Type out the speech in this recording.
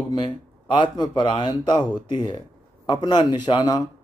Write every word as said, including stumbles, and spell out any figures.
में आत्मपरायणता होती है। अपना निशाना।